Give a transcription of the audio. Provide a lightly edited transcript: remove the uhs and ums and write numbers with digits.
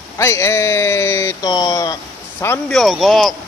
はい、3秒5。